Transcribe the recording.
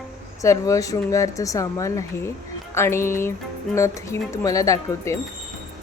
सर्व शृंगारचं सामान आहे आणि नथ ही मी तुम्हाला दाखवते.